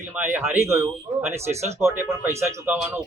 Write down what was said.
એ હારી ગયો અને સેશન્સ કોર્ટે પણ પૈસા ચૂકવવાનો.